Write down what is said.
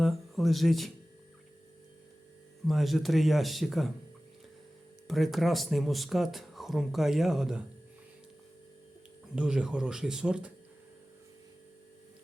Лежить майже три ящика. Прекрасний мускат, хрумка ягода. Дуже хороший сорт.